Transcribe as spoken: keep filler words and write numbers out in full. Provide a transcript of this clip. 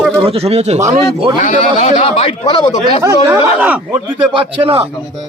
মানুষ ভোট দিতে পারছে না, বাইট করাবো তো, ভোট দিতে পারছে না।